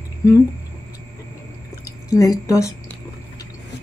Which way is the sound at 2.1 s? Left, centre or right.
Centre.